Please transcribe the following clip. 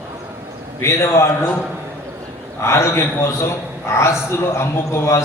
పేదవాళ్ళు ఆరోగ్యం కోసం ఆస్తులు అమ్ముకోవాల్సి.